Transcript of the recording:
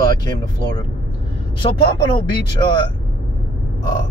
I came to Florida. So Pompano Beach,